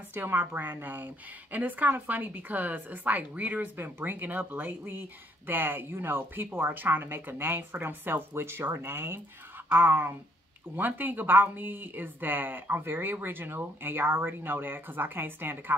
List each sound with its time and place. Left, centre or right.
0.1 s a woman's voice: right
3.7 s a woman's voice: right